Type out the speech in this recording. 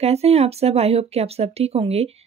कैसे हैं आप सब? I hope कि आप सब ठीक होंगे।